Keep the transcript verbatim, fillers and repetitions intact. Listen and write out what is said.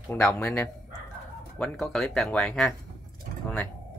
Con đồng anh em, quánh có clip đàng hoàng ha. Con này.